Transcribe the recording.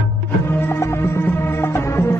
(no speech)